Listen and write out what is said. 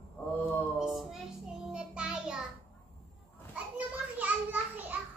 Oh. Dishwashing na tayo. At lumaki ang laki ako.